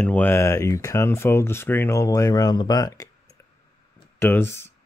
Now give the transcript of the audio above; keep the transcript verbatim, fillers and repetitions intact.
And where you can fold the screen all the way around the back does.